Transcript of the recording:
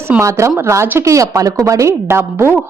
మాత్రం రాజకీయ పలుకుబడి, డబ్బు,